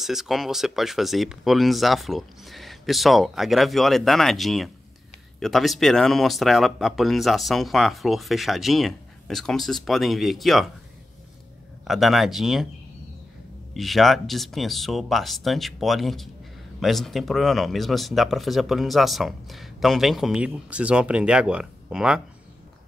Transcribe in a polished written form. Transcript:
Vocês como você pode fazer para polinizar a flor. Pessoal, a graviola é danadinha. Eu tava esperando mostrar ela a polinização com a flor fechadinha, mas como vocês podem ver aqui, ó, a danadinha já dispensou bastante pólen aqui. Mas não tem problema não, mesmo assim dá para fazer a polinização. Então vem comigo que vocês vão aprender agora. Vamos lá?